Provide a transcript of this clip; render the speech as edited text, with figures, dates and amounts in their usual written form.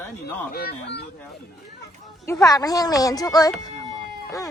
ນີ້ເນາະ ແໜ້ນຢູ່ແຖວນີ້ນະ. ຢູ່ຟາກນະແຮງແໜ້ນສຸກເອີຍ.